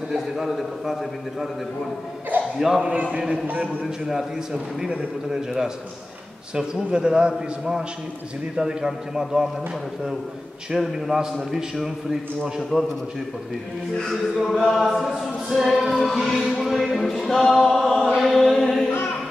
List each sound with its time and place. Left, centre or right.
0.4 s a capella: centre
2.3 s a sound: right
2.8 s a man's voice: right
3.8 s a man's voice: centre
10.7 s a man's voice: centre
14.0 s a capella: centre
18.1 s chant: centre